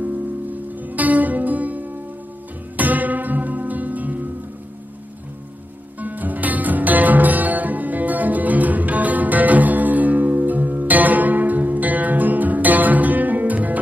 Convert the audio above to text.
(no speech)